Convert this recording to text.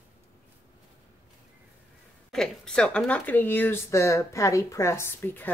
Okay, so I'm not going to use the patty press because